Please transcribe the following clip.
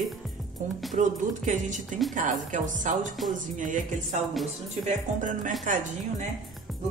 Com o produto que a gente tem em casa, que é o sal de cozinha e aquele sal grosso. Se não tiver, compra no mercadinho, né? Do